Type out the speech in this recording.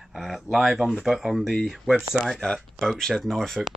Live on the website at Boatshed Norfolk.